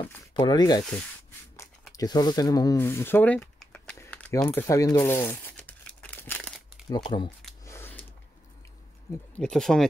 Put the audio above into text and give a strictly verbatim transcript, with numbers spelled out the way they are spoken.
Por la liga este, que solo tenemos un, un sobre, y vamos a empezar viendo los, los cromos. Estos son